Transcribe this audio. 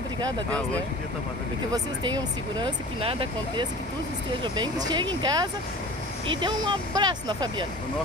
Obrigada a Deus, né? Hoje o dia tá maravilhoso. E que vocês tenham segurança, que nada aconteça, que tudo esteja bem, que chegue em casa e dê um abraço na Fabiana. O nosso